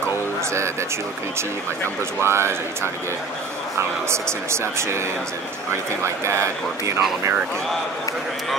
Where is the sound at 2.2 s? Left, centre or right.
Right.